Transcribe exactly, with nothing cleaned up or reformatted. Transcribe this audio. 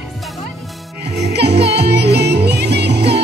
Какой ленивый.